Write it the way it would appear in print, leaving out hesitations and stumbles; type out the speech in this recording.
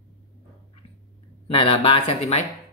Này là 3 cm.